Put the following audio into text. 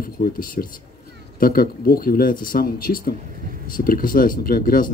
Уходит из сердца. Так как Бог является самым чистым, соприкасаясь, например, грязной